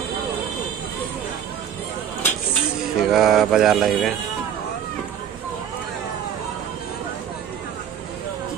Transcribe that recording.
శివ బజార్లో ఇవే.